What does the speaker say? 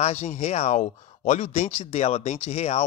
Imagem real. Olha o dente dela, dente real.